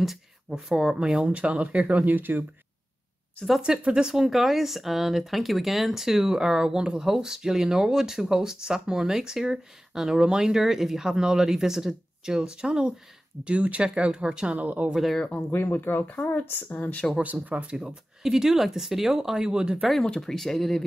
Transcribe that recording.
Were for my own channel here on YouTube. So that's it for this one, guys, and thank you again to our wonderful host, Gillian Norwood, who hosts Sathmore Makes here. And a reminder, if you haven't already visited Jill's channel, do check out her channel over there on Greenwood Girl Cards and show her some crafty love. If you do like this video, I would very much appreciate it if